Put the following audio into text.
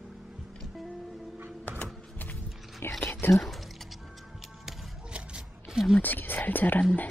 여기도 야무지게 잘 자랐네.